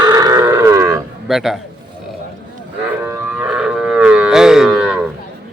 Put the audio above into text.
বেটা। এই।